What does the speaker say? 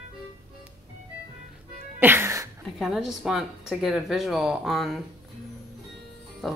I kind of just want to get a visual on the